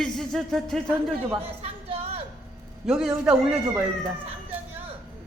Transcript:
던져줘봐. 상전. 여기다 올려줘봐, 여기다. 상전이요.